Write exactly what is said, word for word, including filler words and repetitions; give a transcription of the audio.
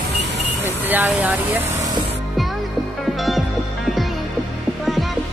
इंतजार जा रही है।